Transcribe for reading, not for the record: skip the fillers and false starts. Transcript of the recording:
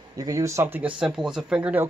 You can use something as simple as a fingernail.